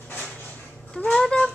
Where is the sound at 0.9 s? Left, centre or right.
Left.